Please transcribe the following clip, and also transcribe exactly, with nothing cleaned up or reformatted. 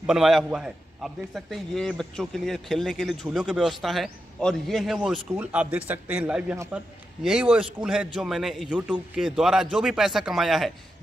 बनवाया हुआ है। आप देख सकते हैं ये बच्चों के लिए खेलने के लिए झूलों की व्यवस्था है और ये है वो स्कूल, आप देख सकते हैं लाइव यहाँ पर। यही वो स्कूल है जो मैंने यूट्यूब के द्वारा जो भी पैसा कमाया है।